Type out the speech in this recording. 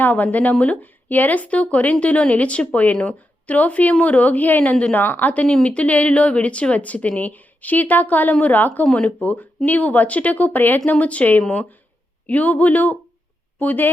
నా వందనములు. ఎరస్తు కొరింథులో నిలిచిపోయెను. త్రోఫీము రోగి అయినందున అతని మితులేలులో విడిచి వచ్చితిని. శీతాకాలము రాక మునుపు నీవు వచ్చుటకు ప్రయత్నము చేయుము. యూబులు, పుదే.